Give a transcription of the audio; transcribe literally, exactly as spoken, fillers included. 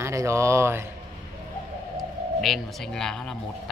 Đây rồi. Đen và xanh lá là một.